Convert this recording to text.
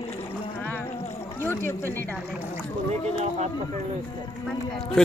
हाँ, यूट्यूब पे नहीं डालेंगे। इसको लेके जाओ, हाथ पकड़ लो इसको। बंद कर।